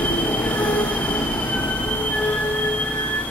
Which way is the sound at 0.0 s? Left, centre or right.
Left.